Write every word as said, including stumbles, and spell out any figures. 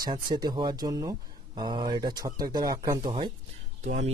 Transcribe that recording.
স্যাঁতসেঁতে হওয়ার জন্য এটা ছত্রাক দ্বারা আক্রান্ত হয়। তো আমি।